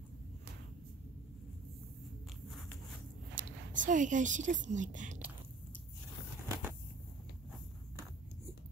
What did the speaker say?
Sorry guys, she doesn't like that.